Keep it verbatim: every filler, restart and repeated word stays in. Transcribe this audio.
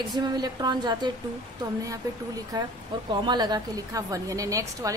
Maximum electron जाते हैं to, तो हमने यहाँ पे टू लिखा है और कॉमा लगा के लिखा वन, यानी नेक्स्ट वाले।